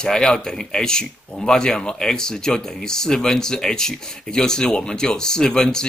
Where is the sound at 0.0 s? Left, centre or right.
Centre.